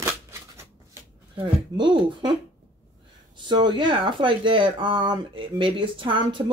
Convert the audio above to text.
Okay, move. Huh? So yeah, I feel like that maybe it's time to move.